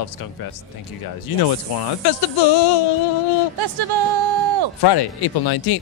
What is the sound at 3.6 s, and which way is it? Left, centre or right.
Speech, right.